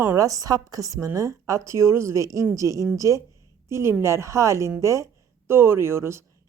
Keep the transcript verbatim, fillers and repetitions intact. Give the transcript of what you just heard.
Sonra sap kısmını atıyoruz ve ince ince dilimler halinde doğruyoruz.